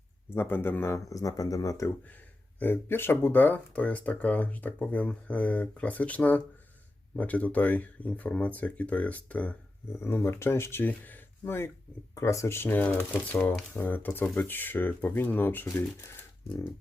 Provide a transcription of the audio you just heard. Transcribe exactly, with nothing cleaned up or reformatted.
Z napędem na, z napędem na tył. Pierwsza buda to jest taka, że tak powiem, klasyczna. Macie tutaj informację, jaki to jest numer części. No i klasycznie to, co, to, co być powinno, czyli